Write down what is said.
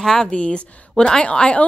Have these. When I